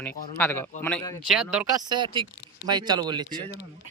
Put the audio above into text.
হ্যাঁ দেখো, মানে যা দরকার সে ঠিক ভাই চালু করে নিচ্ছে।